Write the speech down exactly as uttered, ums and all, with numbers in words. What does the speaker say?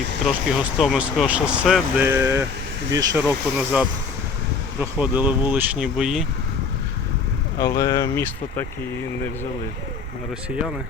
Трошки Гостомельського шосе, де більше року назад проходили вуличні бої, але місто так і не взяли росіяни.